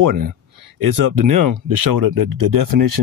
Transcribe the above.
It's up to them to show the definition.